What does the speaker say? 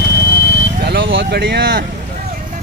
चलो बहुत बढ़िया।